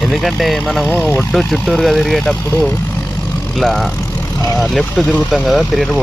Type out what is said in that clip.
ఎందుకంటే మనము ఒడ్డు చుట్టూరుగా తిరిగేటప్పుడు ఇట్లా లెఫ్ట్ తిరుగుతాం కదా, తిరిగేటప్పుడు.